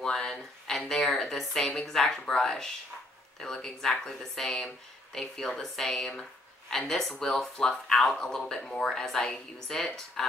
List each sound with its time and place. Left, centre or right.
0.0 s speech: centre